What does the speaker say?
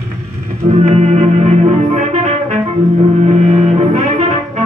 (no speech)